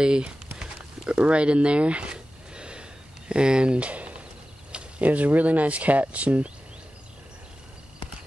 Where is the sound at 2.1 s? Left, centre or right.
Right.